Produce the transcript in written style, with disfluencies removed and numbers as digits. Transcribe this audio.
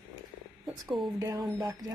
Let's go down, back down.